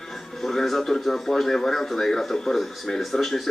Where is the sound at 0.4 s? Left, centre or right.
Centre.